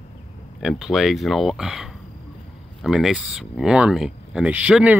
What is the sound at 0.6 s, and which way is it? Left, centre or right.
Speech, centre.